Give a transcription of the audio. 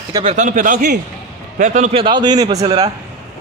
Tem que apertar no pedal aqui? Aperta no pedal daí, né, pra acelerar.